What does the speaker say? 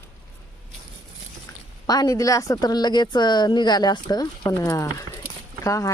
पाणी दिलं असतं तर लगेच निघालं असतं, पण का.